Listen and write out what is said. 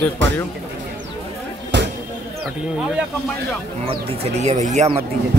देख पा रहे हो हटी हुई है। मद्दी चली है भैया, मद्दी चली।